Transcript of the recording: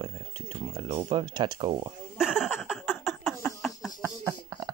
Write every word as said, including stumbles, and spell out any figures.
I have to do my ljubav, čačka uvo.